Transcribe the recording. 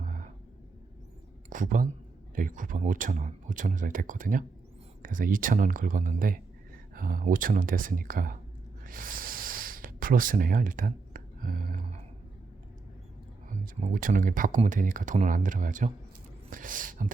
9번, 여기 9번 5,000원, 5,000원짜리 됐거든요. 그래서 2,000원 긁었는데 5,000원 됐으니까 플러스네요. 일단 뭐 5,000원 바꾸면 되니까 돈은 안 들어가죠. 아무튼.